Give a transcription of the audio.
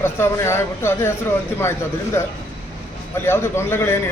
ಪ್ರಸ್ತಾವನೆ ಆಗಿಬಿಟ್ಟು ಅದೇ ಹೆಸರು ಅಂತಿಮ ಆಯಿತು. ಅದರಿಂದ ಅಲ್ಲಿ ಯಾವುದೇ ಗೊಂದಲಗಳೇನು.